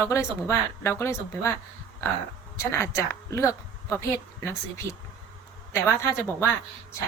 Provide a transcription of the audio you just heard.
เราก็เลยส่งไปว่าฉันอาจจะเลือกประเภทหนังสือผิด แต่ว่าถ้าจะบอกว่าฉัน